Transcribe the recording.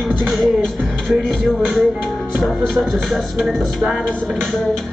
To your ears, treaties you revere. Suffer such assessment at the status of a converge.